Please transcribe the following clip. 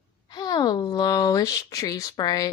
Hello, it's Tree Sprite.